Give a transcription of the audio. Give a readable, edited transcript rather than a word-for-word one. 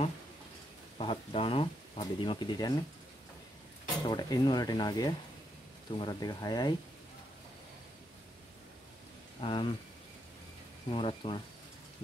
පහක් දානවා. පහ බෙදීමක් විදිහට යන්නේ. එතකොට n වලට එන අගය 3 වරක් 2 6යි. 3 වරක් 3.